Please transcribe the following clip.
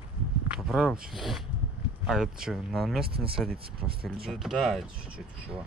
Поправил что-то? А это что, на место не садится просто или что? Да, чуть-чуть ушло.